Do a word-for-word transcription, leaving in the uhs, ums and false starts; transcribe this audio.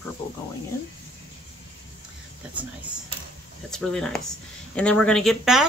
Purple going in. That's nice. That's really nice. And then we're gonna get back.